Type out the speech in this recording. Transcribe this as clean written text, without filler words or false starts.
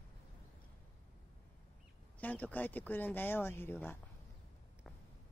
ちゃんと帰ってくるんだよ、お昼は。